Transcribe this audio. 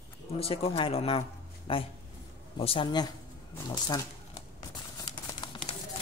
Nó sẽ có hai loại màu. Đây, màu xanh nha, màu xanh.